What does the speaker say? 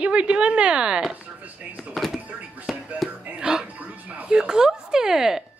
You were doing that. You closed it.